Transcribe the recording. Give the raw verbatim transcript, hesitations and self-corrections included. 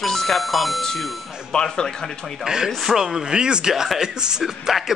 versus. Capcom two. I bought it for like a hundred twenty dollars. From these guys back in